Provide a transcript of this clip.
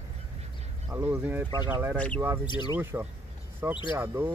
Alôzinho aí pra galera aí do Aves de Luxo, ó. Só criador.